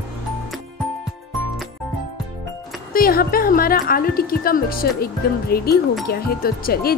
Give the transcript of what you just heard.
तो यहाँ पे हमारा आलू टिक्की का मिक्सचर एकदम रेडी हो गया है। तो चलिए